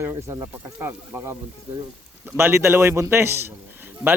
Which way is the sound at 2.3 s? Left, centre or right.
Right.